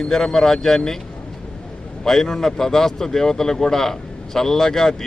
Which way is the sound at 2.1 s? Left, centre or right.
Centre.